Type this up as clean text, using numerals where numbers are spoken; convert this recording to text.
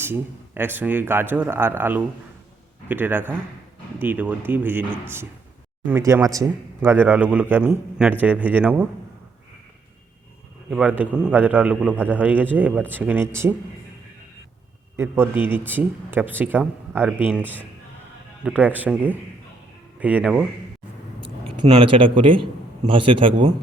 একসঙ্গে গাজর আর আলু কেটে রাখা দিয়ে দেবো, দিয়ে ভেজে নিচ্ছি। মিডিয়াম আছে গাজর আলুগুলোকে আমি নেড়ে চেড়ে ভেজে নেব। এবার দেখুন গাজর আলুগুলো ভাজা হয়ে গেছে, এবার ছেঁকে নিচ্ছি। এরপর দিয়ে দিচ্ছি ক্যাপসিকাম আর বিনস, দুটো একসঙ্গে ভেজে নেব। একটু নাড়াচাড়া করে ভাজতে থাকবো।